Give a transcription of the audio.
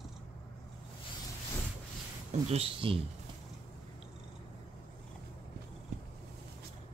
아저씨.